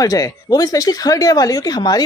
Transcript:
मर जाए, वो भी specially third year वाले, क्योंकि हमारी।